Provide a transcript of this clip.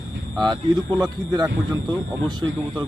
আর ঈদ উপলক্ষে ঈদের আগ পর্যন্ত অবশ্যই কবুতর।